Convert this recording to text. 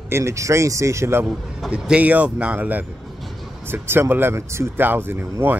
In the train station level the day of 9/11, September 11, 2001.